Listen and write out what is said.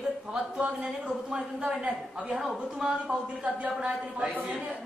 පවත්වාගෙන යන එකට ඔබතුමා එකඟතාවයක් නැහැ. අපි අහනවා ඔබතුමාගේ පෞද්ගලික අධ්‍යාපන ආයතනය පවත්වාගෙන යන්නේ.